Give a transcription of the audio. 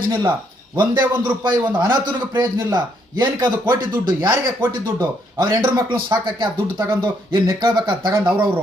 ಇಲ್ಲ. ಒಂದೇ ಒಂದು ರೂಪಾಯಿ ಒಂದು ಅನಾಥನಿಗೆ ಪ್ರಯೋಜನ ಇಲ್ಲ. ಏನಕ್ಕೆ ಅದು ಕೋಟಿ ದುಡ್ಡು? ಯಾರಿಗೆ ಕೋಟಿ ದುಡ್ಡು? ಅವ್ರ ಹೆಂಡ್ರ ಮಕ್ಳು ಸಾಕಕ್ಕೆ ಆ ದುಡ್ಡು ತಗೊಂಡು ಏನು ನೆಕ್ಕಬೇಕಾ ತಗೊಂಡು ಅವ್ರವ್ರು.